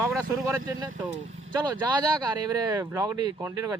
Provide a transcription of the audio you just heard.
ব্লগটা শুরু করার জন্য। তো চলো যাওয়া যাক, আর এবারে ব্লগটি কন্টিনিউ।